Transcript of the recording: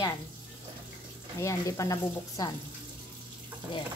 Ayan. Ayan, di pa nabubuksan. Ayan.